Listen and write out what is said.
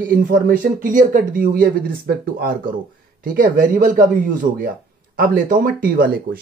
Information clear cut दी हुई है with respect to are करो, ठीक है, वेरिएबल का भी यूज हो गया। अब लेता हूं मैं टी वाले क्वेश्चन।